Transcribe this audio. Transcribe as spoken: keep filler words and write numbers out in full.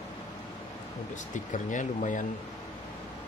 Untuk stikernya lumayan.